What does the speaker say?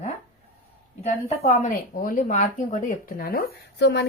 ఇదంతా కామనే, only marking కూడా చెప్తున్నాను. సో మనకి.